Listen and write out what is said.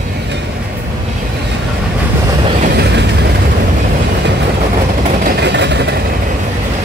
(no speech)